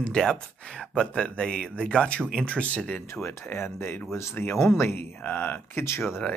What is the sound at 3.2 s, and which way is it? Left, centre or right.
Speech, left.